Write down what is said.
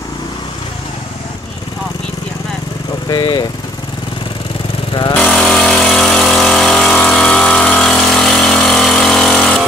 นี่ออกมีเสียงด้วย โอเค ครับ